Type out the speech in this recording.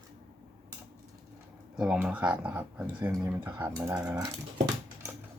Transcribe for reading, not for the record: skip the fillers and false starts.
ระวังมันขาดนะครับอันเส้นนี้มันจะขาดไม่ได้แล้วนะ